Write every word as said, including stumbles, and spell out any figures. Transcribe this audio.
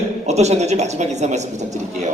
어떠셨는지 마지막 인사 말씀 부탁드릴게요.